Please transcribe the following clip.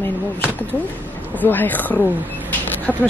Meenemen. Zal ik het doen? Of wil hij groen? Gaat er